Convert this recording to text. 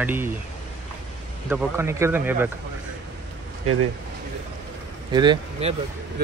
அடி இந்த பக்கம் நிற்கிறது மேபேக். எது எது? மேபேக்.